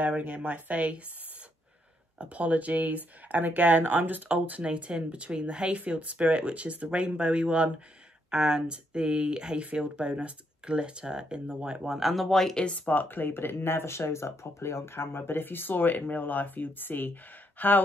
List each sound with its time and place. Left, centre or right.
0.0 s speech: right
2.1 s speech: right
4.6 s speech: right
5.8 s speech: right
11.8 s speech: centre
12.3 s speech: centre
12.5 s speech: left
12.9 s speech: left